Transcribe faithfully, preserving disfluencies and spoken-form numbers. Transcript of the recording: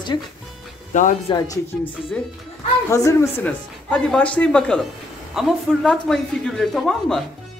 Daha güzel çekeyim sizi. Hazır mısınız? Hadi başlayın bakalım. Ama fırlatmayın figürleri, tamam mı?